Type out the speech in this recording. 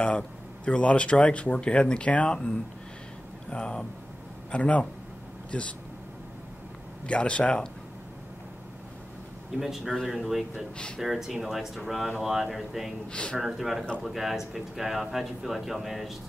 Threw a lot of strikes, worked ahead in the count, and I don't know, just got us out. You mentioned earlier in the week that they're a team that likes to run a lot and everything. Turner threw out a couple of guys, picked a guy off. How'd you feel like y'all managed?